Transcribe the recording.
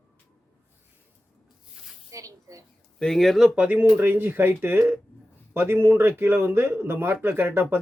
சரிங்க சார். இப்போ இங்கேருந்து 13.5 இன்ச்சு ஹைட்டு, 13.5 கீழே வந்து இந்த மார்க்கில் கரெக்டாக.